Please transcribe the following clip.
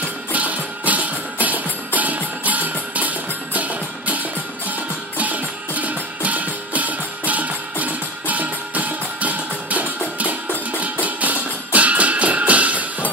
(no speech)